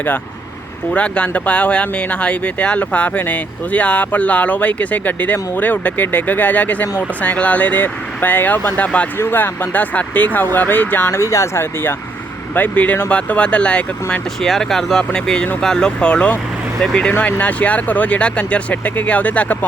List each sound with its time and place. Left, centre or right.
0.9 s speech: centre; by 11.2 s left
11.2 s speech: left
11.6 s speech: left
12.5 s speech: left
14.4 s speech: centre
17.2 s speech: left